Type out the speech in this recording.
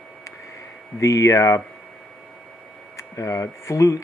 The flute.